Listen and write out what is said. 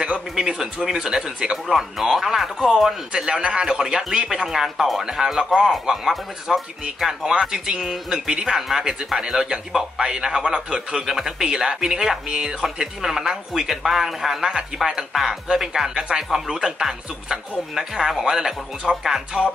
ฉันก็ไม่มีส่วนช่วยไม่มีส่วนได้ส่วนเสียกับพวกหล่อนเนาะเอาล่ะทุกคนเสร็จแล้วนะคะเดี๋ยวขออนุญาตรีบไปทำงานต่อนะคะแล้วก็หวังว่าเพื่อนๆจะชอบคลิปนี้กันเพราะว่าจริงๆ1ปีที่ผ่านมาเพจจือป่าเนี่ยเราอย่างที่บอกไปนะคะว่าเราเถิดเทิงกันมาทั้งปีแล้วปีนี้ก็อยากมีคอนเทนต์ที่มันมานั่งคุยกันบ้างนะคะนั่งอธิบายต่างๆ เพื่อเป็นการกระจายความรู้ต่างๆ สู่สังคมนะคะหวังว่าหลายๆคนคงชอบการชอบ